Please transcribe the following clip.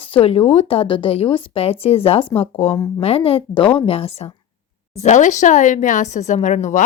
Солю та додаю спеції за смаком, в мене до м'яса. Залишаю м'ясо замаринувати.